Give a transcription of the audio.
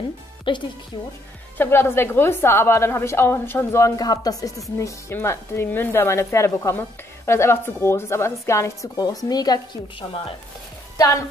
Richtig cute. Ich habe gedacht, das wäre größer, aber dann habe ich auch schon Sorgen gehabt, dass ich das nicht immer die Münder meiner Pferde bekomme, weil das einfach zu groß ist. Aber es ist gar nicht zu groß. Mega cute schon mal. Dann